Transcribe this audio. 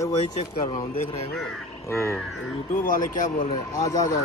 वही चेक कर रहा हूँ, देख रहे हो? ओ। यूट्यूब वाले क्या बोल रहे हैं, आ जा।